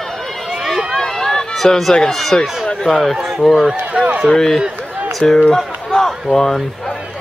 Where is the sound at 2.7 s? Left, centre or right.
Left.